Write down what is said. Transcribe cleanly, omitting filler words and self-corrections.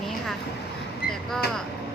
นี้ค่ะ แต่ก็